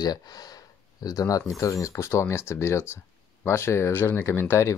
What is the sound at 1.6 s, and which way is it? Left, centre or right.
Speech, left.